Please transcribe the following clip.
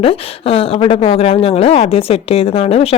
അവളുടെ പ്രോഗ്രാം ഞങ്ങൾ ആദ്യം സെറ്റ് ചെയ്തതാണ്. പക്ഷേ